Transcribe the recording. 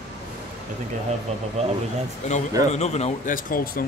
I think I have Baba Abrigans. And on another note, there's Cold Stone.